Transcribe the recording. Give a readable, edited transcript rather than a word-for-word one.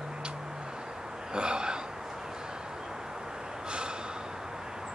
Oh, well.